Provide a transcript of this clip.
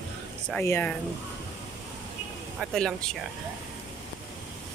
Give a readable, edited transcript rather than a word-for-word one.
So, ayan. Ito lang siya.